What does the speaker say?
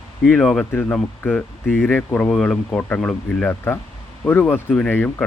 ഈ ലോകത്തിൽ നമുക്ക് തീരെ കുറവുകളും കോട്ടങ്ങളും ഇല്ലാത്ത ഒരു വസ്തുവിനെയും.